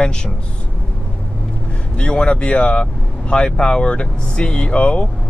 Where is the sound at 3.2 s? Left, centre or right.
Centre.